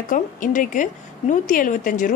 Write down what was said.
வணக்கம். இன்றைக்கு 175.